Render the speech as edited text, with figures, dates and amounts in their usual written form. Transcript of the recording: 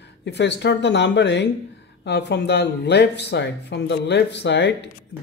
If I start the numbering from the left side,